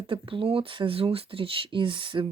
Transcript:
Тепло, це зустріч із